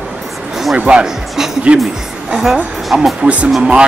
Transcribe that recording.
Don't worry about it. Give me. I'm gonna put some Amharic.